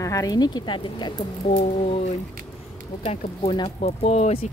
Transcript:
Hari ini kita ada dekat kebun. Bukan kebun apa pun.